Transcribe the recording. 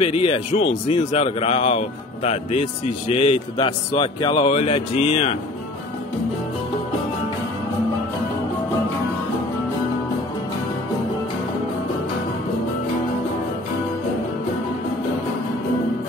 Feria Joãozinho Zero Grau, tá desse jeito, dá só aquela olhadinha.